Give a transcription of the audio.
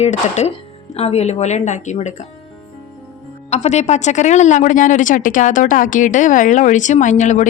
എടുത്തിട്ട് അവിയൽ പോലെ ഉണ്ടാക്കിയും എടുക്കാം. അപ്പോൾ ദേ പച്ചക്കറികളെല്ലാം കൂടി ഞാനൊരു ചട്ടിക്കകത്തോട്ടാക്കിയിട്ട് വെള്ളം ഒഴിച്ച് മഞ്ഞൾ പൊടി.